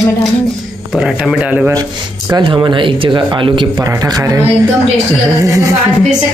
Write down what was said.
में डालेंगे। पराठा में डाले बर कल हमन ह एक जगह आलू के पराठा खाए रहे। हाँ, एकदम टेस्टी लगा था। आज फिर से।